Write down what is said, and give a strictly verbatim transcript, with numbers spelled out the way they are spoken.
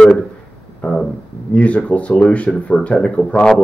Um, musical solution for technical problems.